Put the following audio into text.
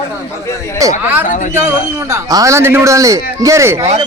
அதெல்லாம் தின்னு விடுவாங்க. இங்கே.